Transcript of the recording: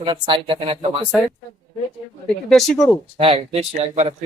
Size দেখেন একটা মাংসের। এটা কি দেশি গরু? হ্যাঁ, দেশি একবারে।